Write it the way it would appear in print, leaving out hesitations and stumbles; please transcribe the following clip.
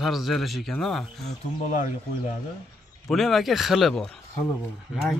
Tarzda joylashgan ekan, ha. Tumbalarga qo'yiladi. Buni ham aka xili bor. Xili bor. Rang.